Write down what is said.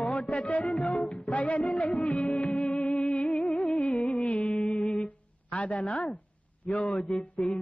ஓட்ட தெரிந்தும் பயனில்லை. அதனால் யோசித்து.